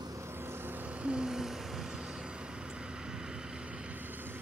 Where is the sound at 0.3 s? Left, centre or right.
Right.